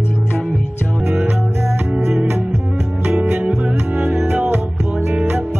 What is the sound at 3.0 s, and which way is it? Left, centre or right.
Music, centre.